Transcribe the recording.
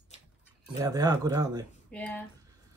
Yeah, they are good, aren't they? Yeah.